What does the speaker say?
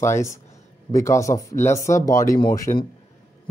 Because of lesser body motion.